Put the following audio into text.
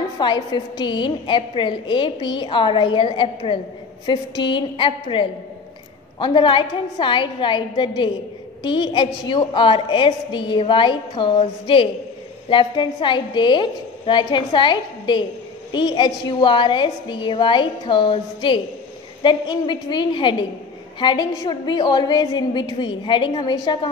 5 15 April, APRIL, April, 15 April. On the right hand side, write the day, THURSDAY, Thursday. Left hand side date, right hand side day, THURSDAY, Thursday. Then in between heading. Heading should be always in between. Heading हमेशा कहाँ?